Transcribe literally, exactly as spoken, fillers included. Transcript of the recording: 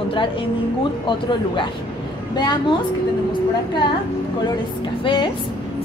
Encontrar en ningún otro lugar. Veamos qué tenemos por acá, colores cafés.